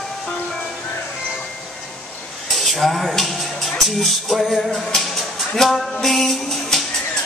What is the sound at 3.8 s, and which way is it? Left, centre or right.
Music, centre.